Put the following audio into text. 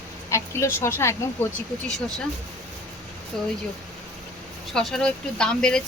1 kilo শশা, একদম কচি কচি শশা। তো ওই যে শশারও একটু দাম বেড়েছে।